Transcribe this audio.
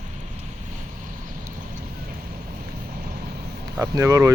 আপনি আবার ওই।